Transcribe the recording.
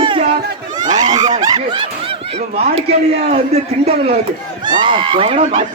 வாடிக்கையா வந்து திண்டவர்கள் வந்து.